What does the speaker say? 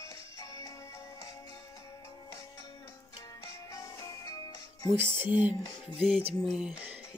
Мы все ведьмы.